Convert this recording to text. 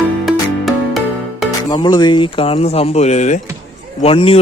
നമ്മളിത് ഈ കാണുന്ന സംഭവം 1 യു.